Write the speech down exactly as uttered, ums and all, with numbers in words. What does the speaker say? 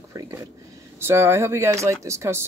Pretty good. So I hope you guys like this custom.